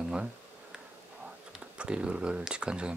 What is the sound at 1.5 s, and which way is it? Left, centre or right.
Speech, centre.